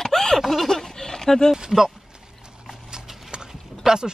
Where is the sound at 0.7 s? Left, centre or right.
Centre.